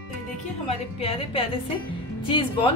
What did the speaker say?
तो ये देखिए हमारे प्यारे प्यारे से चीज़ बॉल।